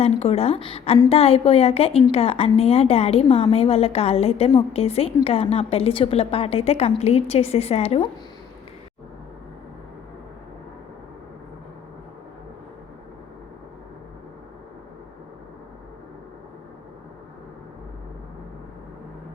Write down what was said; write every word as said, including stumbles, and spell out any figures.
కూడా. అంతా అయిపోయాక ఇంకా అన్నయ్య, డాడీ, మామయ్య వాళ్ళ కాళ్ళు అయితే మొక్కేసి ఇంకా నా పెళ్లి చూపుల పాట అయితే కంప్లీట్ చేసేసారు.